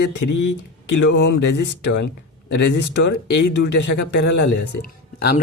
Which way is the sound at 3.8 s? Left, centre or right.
Left.